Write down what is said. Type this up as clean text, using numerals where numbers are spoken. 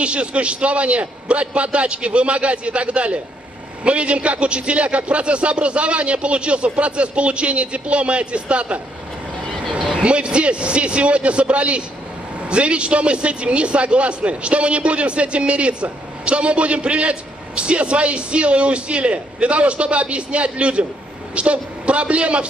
Нищенское существование, брать подачки, вымогать и так далее. Мы видим, как учителя, как процесс образования получился в процесс получения диплома и аттестата. Мы здесь все сегодня собрались заявить, что мы с этим не согласны, что мы не будем с этим мириться, что мы будем применять все свои силы и усилия для того, чтобы объяснять людям, что проблема